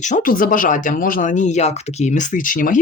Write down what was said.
Ну, тут за бажанням можна на ній як такі містичні.